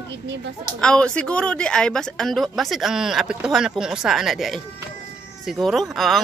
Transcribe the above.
Kidney ba sa Aw, siguro di ay basig ang apektuhan na pong usa ana di ay. Siguro. Aw, ang